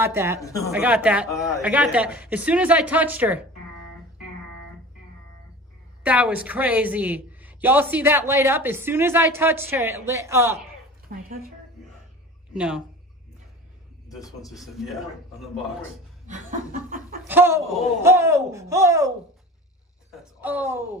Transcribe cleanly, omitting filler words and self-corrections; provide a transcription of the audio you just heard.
Got that. I got that. I got that. As soon as I touched her. That was crazy. You all see that light up? As soon as I touched her, it lit up. Can I touch her? No. This one's just, yeah, on the box. Ho! Ho! Ho! That's awesome. Oh.